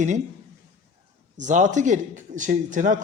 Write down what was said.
Zatı.